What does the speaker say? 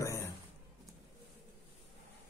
रहे हैं।